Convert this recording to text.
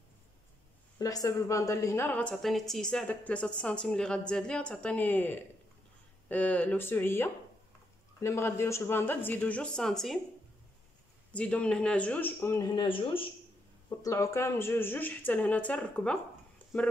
على حساب الباندا اللي هنا راه غتعطيني اتساع، داك 3 سنتيم اللي غتزاد لي غتعطيني الوسوعيه. الا ما غديروش الباندا تزيدوا 2 سنتيم، تزيدوا من هنا جوج ومن هنا جوج، وطلعوا كامل جوج جوج حتى لهنا حتى الركبة. من.